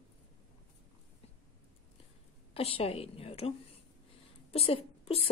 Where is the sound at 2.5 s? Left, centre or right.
Left.